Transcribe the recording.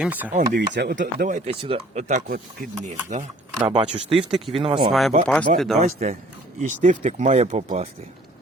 Он дивіться, от давайте сюди, отак от під низ, да? Да, бачу штифтик, і він у вас О, має попасти, да. Бачите, і штифтик має попасти.